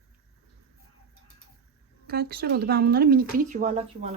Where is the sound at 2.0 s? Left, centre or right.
Right.